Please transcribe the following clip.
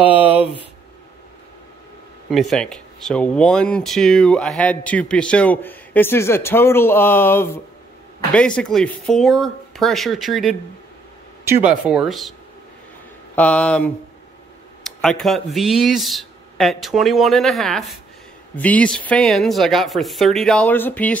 Of, let me think. So 1, 2, I had 2 pieces. So this is a total of basically 4 pressure treated 2x4s. I cut these at 21 and a half. These fans I got for $30 a piece.